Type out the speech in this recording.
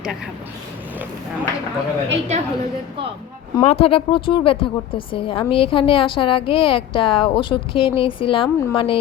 এটা খাবো। এইটা হলো যে কম। মাথাটা প্রচুর ব্যথা করতেছে। আমি এখানে আসার আগে একটা ওষুধ খেয়ে নিয়েছিলাম, মানে।